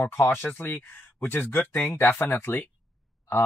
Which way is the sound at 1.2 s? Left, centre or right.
Left.